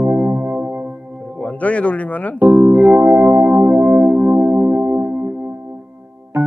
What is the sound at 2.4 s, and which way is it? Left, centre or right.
Keyboard, right.